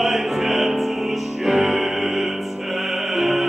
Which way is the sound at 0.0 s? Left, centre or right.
Centre.